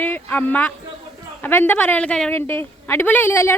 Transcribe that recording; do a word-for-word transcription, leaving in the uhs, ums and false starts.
അമ്മ. അപ്പൊ എന്താ പറയാ, കല്യാണം കഴിഞ്ഞിട്ട് അടിപൊളിയായില്ലേ കല്യാണം?